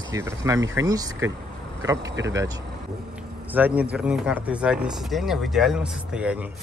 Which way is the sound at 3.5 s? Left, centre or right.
Centre.